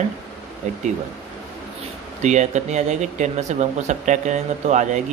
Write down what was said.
81। तो यह कितनी आ जाएगी, 10 में से 1 को सब्ट्रैक्ट करेंगे तो आ जाएगी।